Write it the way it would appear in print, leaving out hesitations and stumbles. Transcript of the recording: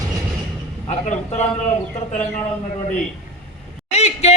అక్కడ ఉత్తరాంధ్ర, ఉత్తర తెలంగాణలో ఉన్నటువంటి.